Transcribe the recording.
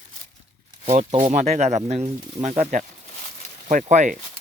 พอโตมาได้ระดับหนึ่งมันก็จะ ค่อยๆ